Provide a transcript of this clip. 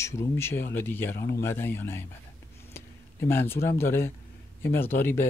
شروع می‌شه، حالا دیگران اومدن یا نیومدن. منظورم داره یه مقداری به.